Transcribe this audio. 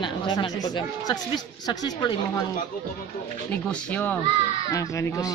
Na, unsa man pag Successful imong negosyo. Ah, negosyo.